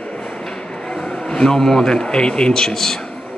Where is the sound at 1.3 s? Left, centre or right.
Centre.